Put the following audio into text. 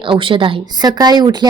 औषध आहे. सकाळी उठल्या.